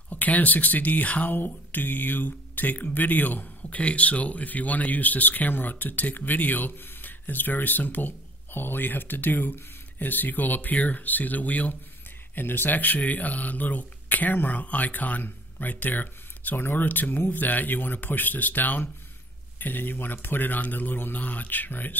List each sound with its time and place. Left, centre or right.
0.1 s speech: left
12.4 s speech: left